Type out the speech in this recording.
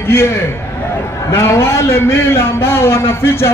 Na wale mila ambao wanaficha.